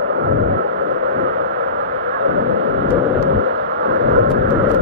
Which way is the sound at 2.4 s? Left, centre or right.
Right.